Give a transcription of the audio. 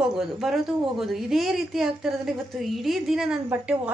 ಹೋಗೋದು, ಬರೋದು ಹೋಗೋದು, ಇದೇ ರೀತಿ ಆಗ್ತಿರೋದ್ರಿಂದ ಇವತ್ತು ಇಡೀ ದಿನ ನಾನು ಬಟ್ಟೆ.